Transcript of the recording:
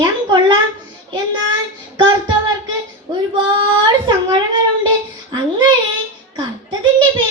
കൊള്ളാം. എന്നാൽ കറുത്തവർക്ക് ഒരുപാട് സങ്കടങ്ങളുണ്ട്. അങ്ങനെ കറുത്തതിന്റെ.